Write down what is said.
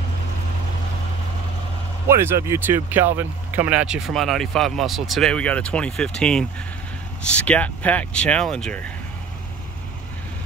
What is up, YouTube? Calvin coming at you from I-95 Muscle. Today we got a 2015 Scat Pack Challenger.